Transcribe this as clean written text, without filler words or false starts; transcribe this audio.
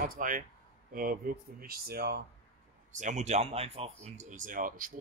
R3 wirkt für mich sehr, sehr modern einfach und sehr sportlich.